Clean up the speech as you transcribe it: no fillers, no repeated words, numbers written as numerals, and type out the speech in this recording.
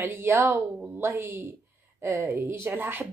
عليا، والله يجعلها حب.